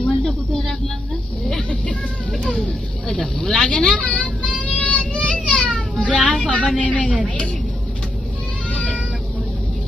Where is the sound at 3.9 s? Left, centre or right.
Left.